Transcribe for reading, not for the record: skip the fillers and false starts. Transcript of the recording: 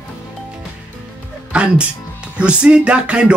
And you see that kind.